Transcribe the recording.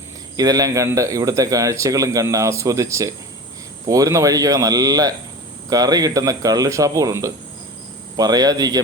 ഇതെല്ലാം കണ്ട് ഇവിടുത്തെ കാഴ്ചകളും കണ്ട് ആസ്വദിച്ച് പോരുന്ന വഴിക്കൊക്കെ നല്ല കറി കിട്ടുന്ന കള്ള് ഷാപ്പുകളുണ്ട്, പറയാതിരിക്കാൻ.